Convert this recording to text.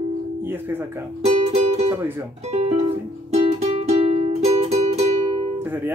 Y después acá, esta posición, ¿sí? Este sería.